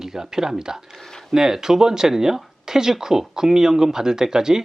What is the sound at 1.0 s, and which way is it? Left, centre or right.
Speech, centre.